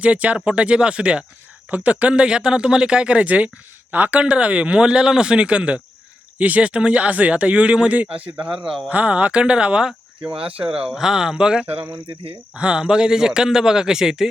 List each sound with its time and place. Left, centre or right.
0.0 s speech: centre